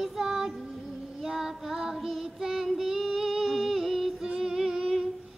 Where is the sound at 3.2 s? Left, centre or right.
Centre.